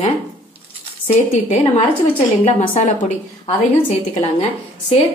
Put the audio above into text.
சேர்த்திட்டு நம்ம அரைச்சி வச்சோம் இல்லைங்களா மசாலா பொடி, அதையும் சேர்த்துக்கலாங்க.